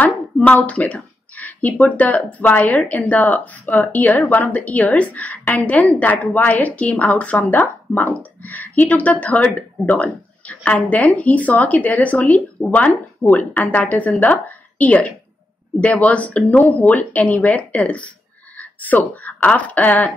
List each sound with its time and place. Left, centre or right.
0.0 s speech: left